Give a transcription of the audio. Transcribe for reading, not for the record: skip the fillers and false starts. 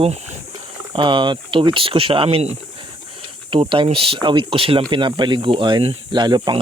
2 weeks ko siya, I mean, 2 times a week ko silang pinapaliguan, lalo pa.